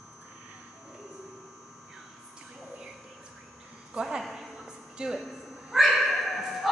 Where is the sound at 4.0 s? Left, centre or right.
Centre.